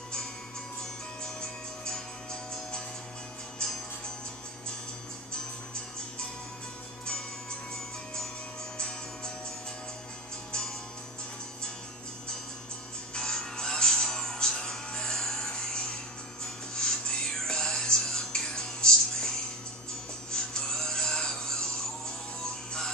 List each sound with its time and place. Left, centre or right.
3.5 s music: centre
8.7 s music: centre
13.1 s music: centre
20.5 s music: centre